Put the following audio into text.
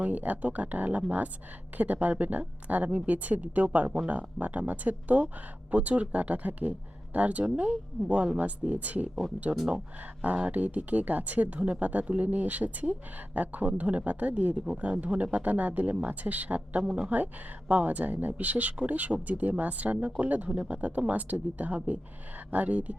ওই এত কাঁটাওয়ালা মাছ খেতে পারবে না, আর আমি বেছে দিতেও পারবো না। বাটা মাছের তো প্রচুর কাঁটা থাকে, তার জন্যই বোয়াল মাছ দিয়েছি ওর জন্য। আর এদিকে গাছের ধনেপাতা তুলে নিয়ে এসেছি, এখন ধনেপাতা দিয়ে দিব, কারণ ধনেপাতা না দিলে মাছের স্বাদটা মনে হয় পাওয়া যায় না। বিশেষ করে সবজি দিয়ে মাছ রান্না করলে ধনেপাতা তো মাছটা দিতে হবে। আর এইদিকে।